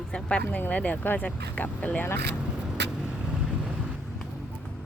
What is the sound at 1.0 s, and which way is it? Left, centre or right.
Speech, left.